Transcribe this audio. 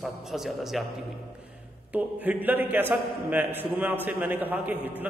साथ बहुत ज़्यादा ज़्यादती हुई। तो हिटलर एक ऐसा, मैं शुरू में आपसे मैंने कहा कि हिटलर।